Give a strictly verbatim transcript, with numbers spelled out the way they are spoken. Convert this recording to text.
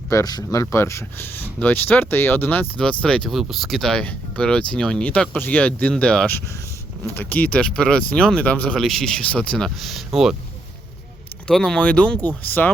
Перший, нуль перший, двадцять четвертий і одинадцятий, двадцять третій випуск з Китаю переоцінені. І також є один D H. Такий теж переоцінений, там взагалі шість тисяч шістсот ціна. От. То, на мою думку, сам.